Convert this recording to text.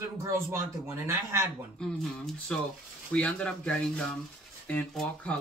Little girls wanted one, and I had one. So we ended up getting them in all colors.